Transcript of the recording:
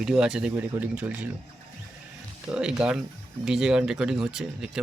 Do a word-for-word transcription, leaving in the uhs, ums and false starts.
Video আছে, দেখবে recording চলছিল। তো এই গান, ডিজে গান রেকর্ডিং হচ্ছে, দেখতে।